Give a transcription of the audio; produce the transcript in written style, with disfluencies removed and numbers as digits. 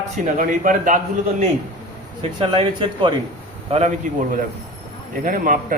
পাচ্ছি না, কারণ এই পারে দাগগুলো তো নেই, সেকশন লাইনে ছেদ করেনি। তাহলে আমি কি করবো দেখো, এখানে মাপটা।